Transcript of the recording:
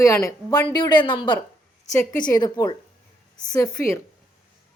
വണ്ടിയുടെ number check ചെയ്തപ്പോൾ സഫീർ.